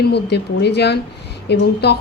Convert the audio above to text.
মধ্যে পড়ে যান এবং তখন।